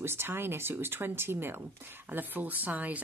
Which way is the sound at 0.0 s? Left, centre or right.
Right.